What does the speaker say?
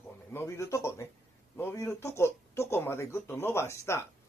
こうね、伸びるとこね、伸びるとこまでぐっと伸ばした。